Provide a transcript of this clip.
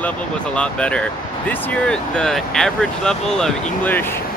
Level was a lot better. This year, the average level of English